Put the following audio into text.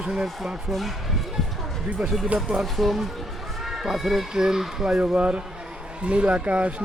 স্টেশনের প্ল্যাটফর্ম, দুই পাশে দুটো প্ল্যাটফর্ম, পাথরের ট্রেন, ফ্লাইওভার, নীল আকাশ।